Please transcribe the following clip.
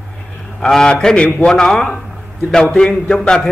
Khái niệm của nó đầu tiên chúng ta.